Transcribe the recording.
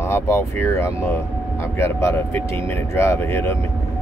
Hop off here. I've got about a 15-minute drive ahead of me.